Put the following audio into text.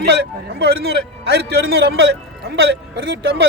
50 50 100 1150 50 150.